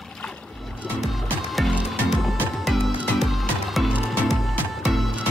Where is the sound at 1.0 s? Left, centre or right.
Centre.